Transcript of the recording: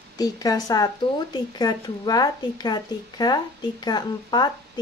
31, 32, 33, 34,